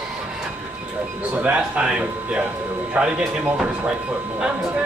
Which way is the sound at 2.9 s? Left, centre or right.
Centre.